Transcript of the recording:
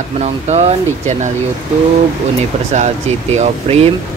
Menonton di channel YouTube Universal City of Rim.